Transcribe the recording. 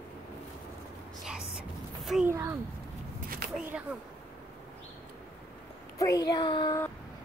Yes! Freedom! Freedom! Freedom!